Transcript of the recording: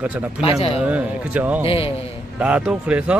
갔잖아, 분양을. 맞아요. 그죠? 네. 나도 그래서.